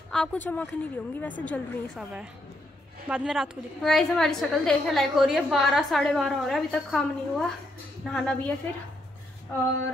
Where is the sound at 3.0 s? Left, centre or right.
Centre.